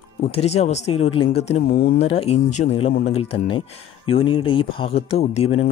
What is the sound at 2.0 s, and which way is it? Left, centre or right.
Speech, left.